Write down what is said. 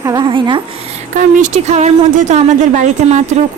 খাওয়া হয় না, কারণ মিষ্টি খাওয়ার মধ্যে তো আমাদের বাড়িতে মাত্র